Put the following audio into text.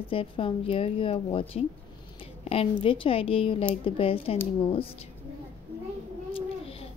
That from where you are watching and which idea you like the best and the most.